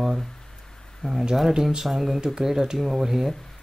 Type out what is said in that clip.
Join a team. So I'm going to create a team over here.